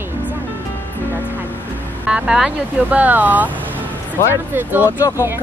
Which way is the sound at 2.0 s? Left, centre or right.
Centre.